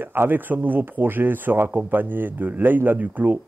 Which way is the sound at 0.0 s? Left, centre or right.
Right.